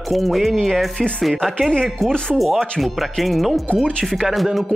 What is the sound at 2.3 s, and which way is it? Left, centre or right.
Speech, centre.